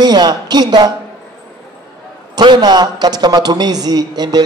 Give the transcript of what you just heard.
Kinga tena katika matumizi endelevu.